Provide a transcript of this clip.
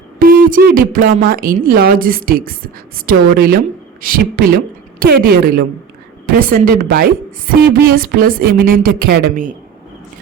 PG Diploma in Logistics, സ്റ്റോറിലും ഷിപ്പിലും കരിയറിലും. Presented by CBS Plus Eminent Academy.